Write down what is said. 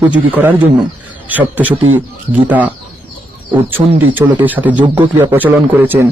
উপযোগী করার জন্য সপ্তশতী, গীতা ও চণ্ডী চোলকের সাথে যজ্ঞক্রিয়া প্রচলন করেছেন।